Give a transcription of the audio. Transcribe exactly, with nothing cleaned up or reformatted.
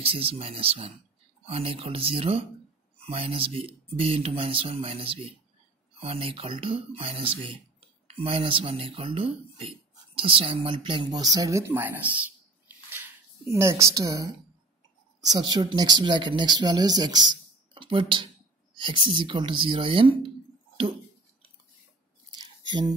X is minus one. one equal to zero minus b. B into minus one minus b. one equal to minus b. Minus one equal to b. Just I am multiplying both sides with minus. Next, uh, substitute next bracket. Next value is x. Put x is equal to zero in two. In.